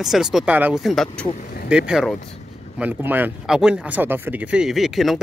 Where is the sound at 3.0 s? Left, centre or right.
Right.